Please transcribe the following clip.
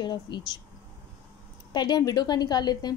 Of each. पहले हम window का निकाल लेते हैं।